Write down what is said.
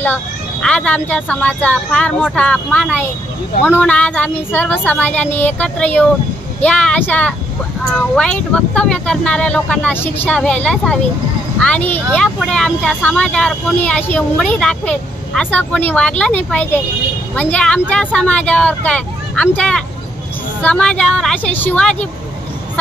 आज आमच्या समाजाचा फार मोठा अपमान आहे, म्हणून आज आम्ही सर्व समाजाने एकत्र येऊन या अशा वाईट वक्तव्य करणाऱ्या लोकांना शिक्षा व्हायलाच हवी आणि यापुढे आमच्या समाजावर कोणी अशी उंगळी दाखवेल असं कोणी वागलं नाही पाहिजे. म्हणजे आमच्या समाजावर काय, आमच्या समाजावर असे शिवाजी.